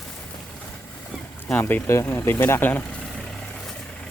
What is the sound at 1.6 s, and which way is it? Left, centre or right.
Speech, left.